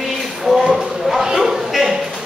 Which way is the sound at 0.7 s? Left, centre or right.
Centre.